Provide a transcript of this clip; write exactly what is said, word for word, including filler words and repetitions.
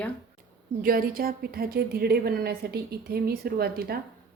ज्वारीच्या पिठाचे धिरडे बनवण्यासाठी इथे मी सुरुवातीला.